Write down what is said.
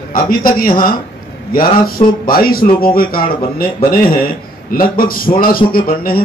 अभी तक यहाँ 1122 लोगों के कार्ड बने हैं, लगभग 1600 के बनने हैं।